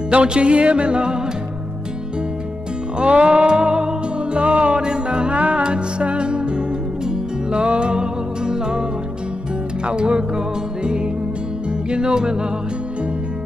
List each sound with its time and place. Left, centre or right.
0.1 s music: right
3.0 s music: right
9.8 s music: right